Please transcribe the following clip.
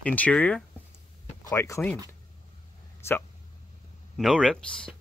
Interior, quite clean. So, no rips.